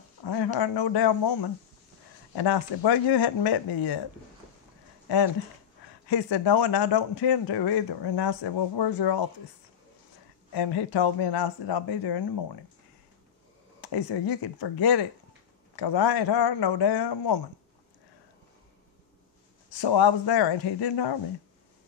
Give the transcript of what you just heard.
I ain't hiring no damn woman. And I said, well, you hadn't met me yet. And he said, no, and I don't intend to either. And I said, well, where's your office? And he told me, and I said, I'll be there in the morning. He said, you can forget it, because I ain't hiring no damn woman. So I was there, and he didn't hire me.